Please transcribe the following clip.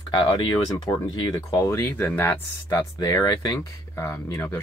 audio is important to you, the quality, then that's there, I think. You know,